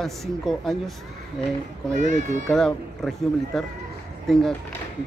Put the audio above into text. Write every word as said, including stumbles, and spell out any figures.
Cinco años eh, con la idea de que cada región militar tenga.